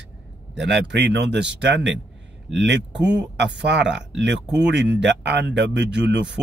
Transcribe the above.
Then I pray in understanding. Leku afara, lekurinda anda.